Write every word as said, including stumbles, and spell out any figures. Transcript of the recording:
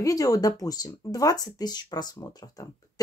Видео, допустим, двадцать тысяч просмотров, там,